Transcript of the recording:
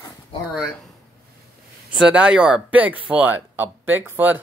All right. So now you're a Bigfoot. A Bigfoot.